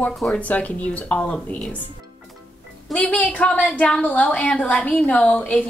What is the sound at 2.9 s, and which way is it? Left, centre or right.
A woman's voice, left.